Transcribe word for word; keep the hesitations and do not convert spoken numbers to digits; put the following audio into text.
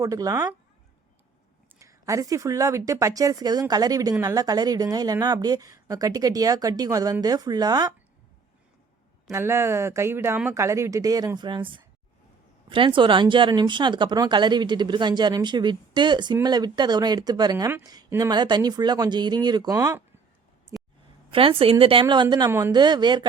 போட்டுக்கலாம். அரிசி ஃபுல்லாக விட்டு பச்சை அரிசிக்கு எதுக்கும் கலரி விடுங்க, நல்லா கலரி விடுங்க. இல்லைன்னா அப்படியே கட்டி கட்டியாக கட்டிக்கும். அது வந்து ஃபுல்லாக நல்லா கைவிடாமல் கலரி விட்டுட்டே இருங்க ஃப்ரெண்ட்ஸ். ஃப்ரெண்ட்ஸ் ஒரு அஞ்சாறு நிமிஷம் அதுக்கப்புறமா கலரி விட்டுட்டு பிறகு அஞ்சாறு நிமிஷம் விட்டு சிம்மில் விட்டு அதுக்கப்புறம் எடுத்து பாருங்கள். இந்த மாதிரி தண்ணி ஃபுல்லாக கொஞ்சம் இறங்கியிருக்கும் ஃப்ரெண்ட்ஸ். இந்த டைமில் வந்து நம்ம வந்து வேர்.